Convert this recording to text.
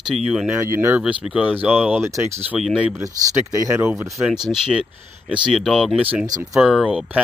To you, and now you're nervous because all it takes is for your neighbor to stick their head over the fence and shit and see a dog missing some fur or a